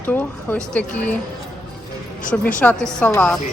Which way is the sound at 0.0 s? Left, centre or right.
Centre.